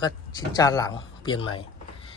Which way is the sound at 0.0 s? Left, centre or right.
Centre.